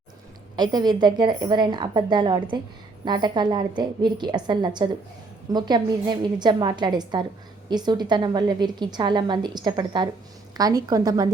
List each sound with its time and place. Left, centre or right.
0.5 s a woman's voice: centre